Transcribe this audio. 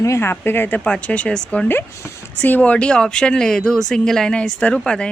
హ్యాపీగా అయితే పర్చేస్ చేసుకోండి. సిఓడి ఆప్షన్ లేదు, సింగిల్ అయినా ఇస్తారు, 10.